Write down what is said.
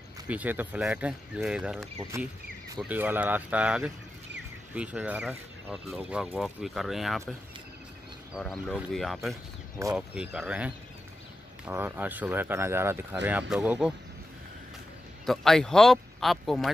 पीछे तो फ्लैट है, ये इधर कुटी वाला रास्ता है, आगे पीछे जा रहा है। और लोग वॉक भी कर रहे हैं यहाँ पे, और हम लोग भी यहाँ पे वॉक ही कर रहे हैं। और आज सुबह का नज़ारा दिखा रहे हैं आप लोगों को। तो I hope आपको मज़ा।